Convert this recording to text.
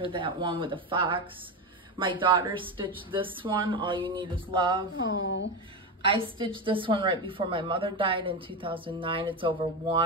That one with a fox. My daughter stitched this one, All You Need Is Love. Oh. I stitched this one right before my mother died in 2009. It's over one.